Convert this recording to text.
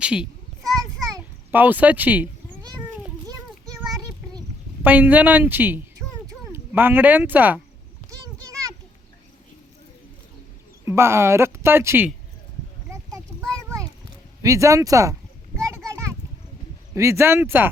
ची. सळसळ. पावसाची. रिमझिम किंवा रिपरिप. पैंजणांची. छुम छुम. बांगड्यांचा. किणकिणाट. रक्ताची. रक्ताची बळबळ. विजांचा. गडगडाट. विजांचा.